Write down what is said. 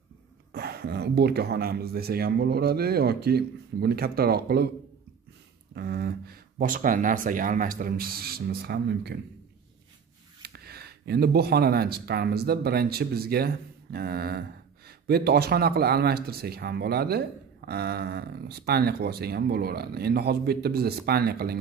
Уборка xonamiz desak ham bo'laveradi yoki buni kattaroq qilib boshqa narsaga almashtirishimiz ham mumkin. Endi bu xonadan chiqqanimizda birinchi bizga bu yerda oshxona qilib almashtirsak ham bo'ladi, спальня qilib olsak ham bo'laveradi. Endi hozir bu yerda bizda спальня qilingan.